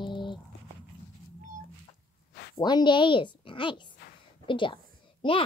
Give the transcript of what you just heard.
One day is nice. Good job. Now.